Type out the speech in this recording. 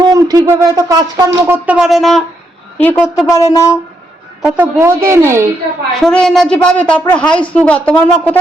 ঠিকভাবে হয়তো কাজকর্ম করতে পারে না, ইয়ে করতে পারে না, তা তো বোধই নেই। শরীরে এনার্জি পাবে। তারপরে হাই সুগার, তোমার মা কোথায়?